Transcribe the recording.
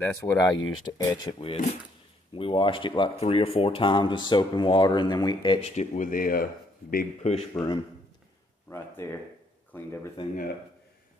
That's what I used to etch it with. We washed it like 3 or 4 times with soap and water, and then we etched it with a big push broom right there. Cleaned everything up.